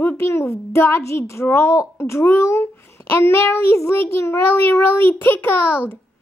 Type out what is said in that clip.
Dripping with dodgy drool, and Merli's looking really, really tickled.